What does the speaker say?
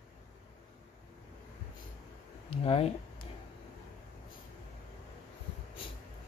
Đấy.